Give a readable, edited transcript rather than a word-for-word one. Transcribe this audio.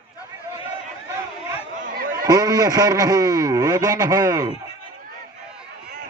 कोई असर नहीं, वजन है।